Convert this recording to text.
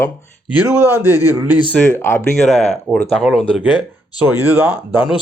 20ஆம் தேதி ரிலீஸு அப்படிங்கிற ஒரு தகவல் வந்திருக்கு. ஸோ இதுதான் தனுஷ்.